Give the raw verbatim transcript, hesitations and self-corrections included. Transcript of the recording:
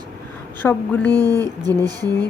সবগুলি জিনিসই।